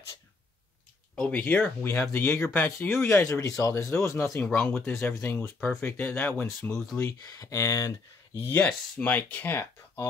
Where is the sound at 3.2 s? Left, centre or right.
Left.